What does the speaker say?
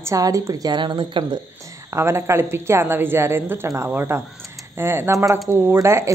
ചാടി പിടിക്കാനാണ് നിൽക്കുന്നത്. അവനെ കളിപ്പിക്കാമെന്ന വിചാരം എന്തിട്ടാണാവോ കേട്ടോ. നമ്മുടെ കൂടെ.